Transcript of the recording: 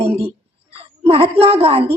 Mahatma Gandhi.